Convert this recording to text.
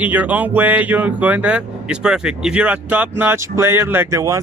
In your own way, you're going there, it's perfect. If you're a top-notch player like the ones